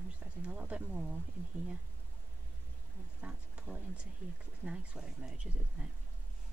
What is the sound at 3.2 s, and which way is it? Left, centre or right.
Speech, centre.